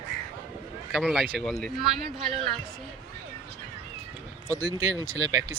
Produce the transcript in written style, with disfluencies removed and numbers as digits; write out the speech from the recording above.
কেমন লাগছে গোল দিতে? আমার ভালো লাগছে। কতদিন থেকে ছেলে প্র্যাকটিস?